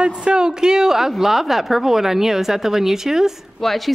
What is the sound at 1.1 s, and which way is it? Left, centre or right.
A woman's voice, centre.